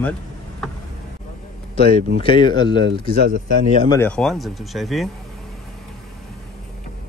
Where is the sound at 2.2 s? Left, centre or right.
Centre.